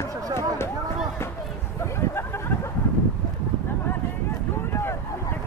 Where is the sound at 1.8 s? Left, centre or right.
Left.